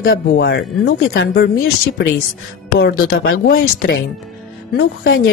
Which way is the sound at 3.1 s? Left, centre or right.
Left.